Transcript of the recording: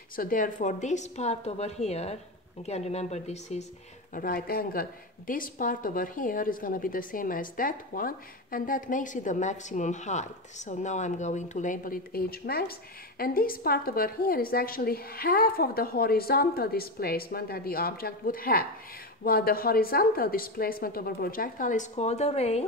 So therefore, this part over here, again, remember this is a right angle, this part over here is going to be the same as that one, and that makes it the maximum height. So now I'm going to label it Hmax, and this part over here is actually half of the horizontal displacement that the object would have. While the horizontal displacement of a projectile is called the range.